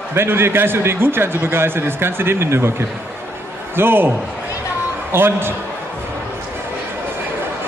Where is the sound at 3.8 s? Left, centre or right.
Right.